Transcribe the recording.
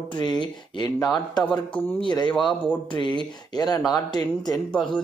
போற்றி, எந்நாட்டவர்க்கும் இறைவா போற்றி என நாட்டின் தென்பகுதி.